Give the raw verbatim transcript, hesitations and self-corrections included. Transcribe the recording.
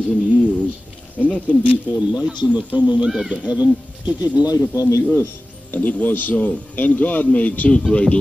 And years, and let them be for lights in the firmament of the heaven, to give light upon the earth. And it was so. And God made two great